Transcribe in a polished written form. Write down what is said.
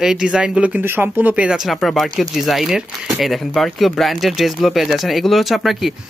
এই ডিজাইনগুলো কিন্তু সম্পূর্ণ পেয়ে যাচ্ছেন আপনারা বার্কিও ডিজাইনের। এই দেখেন বার্কিও ব্র্যান্ডের ড্রেসগুলো পেয়ে যাচ্ছেন। এগুলো হচ্ছে আপনার কি